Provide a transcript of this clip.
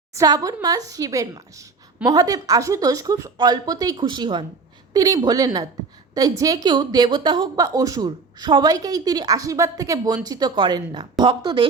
শ্রাবণ মাস শিবের মাস। মহাদেব আশুতোষ খুব অল্পতেই খুশি হন। তিনি ভোলেনাথ, তাই যে কেউ দেবতা হোক বা অসুর, সবাইকেই তিনি আশীর্বাদ থেকে বঞ্চিত করেন না। ভক্তদের।